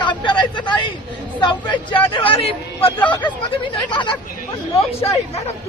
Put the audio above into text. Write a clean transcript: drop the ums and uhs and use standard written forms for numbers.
काम करायचं नाही. 26 जानेवारी, 15 ऑगस्ट मध्ये मी नाही मानत, पण लोकशाही मॅडम.